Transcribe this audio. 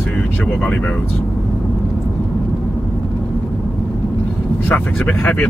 To Cherwell Valley Road. Traffic's a bit heavier.